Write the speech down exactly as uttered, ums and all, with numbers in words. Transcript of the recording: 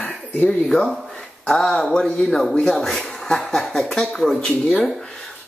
Here you go. Ah, what do you know? We have a cockroach in here.